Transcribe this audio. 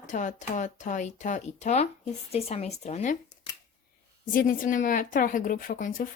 To, to, to i to i to jest z tej samej strony. Z jednej strony ma trochę grubszą końcówkę.